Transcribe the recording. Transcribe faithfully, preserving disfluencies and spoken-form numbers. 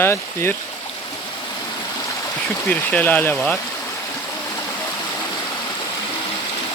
Bir küçük bir şelale var.